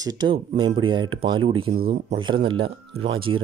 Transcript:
മേമ്പൊടിയായിട്ട് പാൽ കുടിക്കുന്നതും വളരെ നല്ല ഒരു വാജീകരണം.